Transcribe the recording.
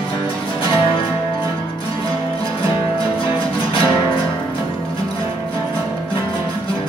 (no speech)